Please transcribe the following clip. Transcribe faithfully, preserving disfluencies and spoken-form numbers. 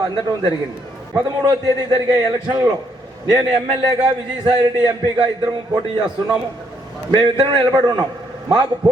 అందటం జరిగింది. పదమూడవ తేదీ జరిగే ఎలక్షన్లో నేను ఎమ్మెల్యేగా, విజయసాయిరెడ్డి ఎంపీగా ఇద్దరము పోటీ చేస్తున్నాము. మేమిద్దరం నిలబడి ఉన్నాం. మాకు.